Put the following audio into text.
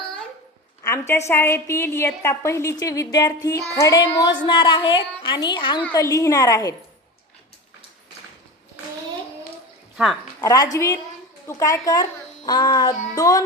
आमच्या शाळेतील इयत्ता पहिलीचे विद्यार्थी खडे मोजणार आहेत आणि अंक लिहिणार आहेत. हा राजवीर, तू काय कर, दोन.